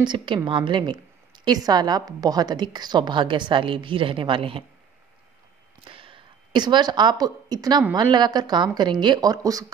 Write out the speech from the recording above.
के मामले में इस साल आप बहुत अधिक सौभाग्यशाली भी रहने वाले हैं। इस वर्ष आप इतना मन लगाकर काम करेंगे और उस